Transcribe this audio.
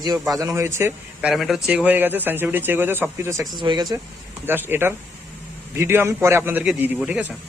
বাজানো হয়েছে, parameter check হয়ে গেছে, সেন্সিটিভিটি চেক হয়েছে, সব কিছু সাকসেস হয়ে গেছে। জাস্ট এটার ভিডিও আমি পরে আপনাদেরকে দিয়ে দিব, ঠিক আছে।